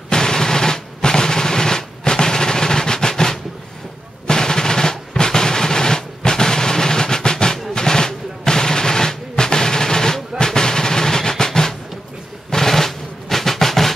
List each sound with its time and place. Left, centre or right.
0.1 s machine gun: left
4.3 s drum roll: centre
7.7 s a sound: left
9.3 s drum: left
12.4 s drum roll: centre